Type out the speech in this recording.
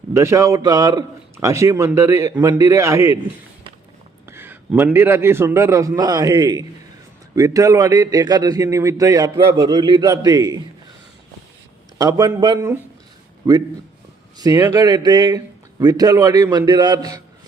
दशावतार अशी मंदिरे आहेत. मंदिराची सुंदर रचना आहे. विठ्ठलवाडीत एकादशीनिमित्त यात्रा भरवली जाते. आपण पण सिंहगड येथे विठ्ठलवाडी मंदिरात.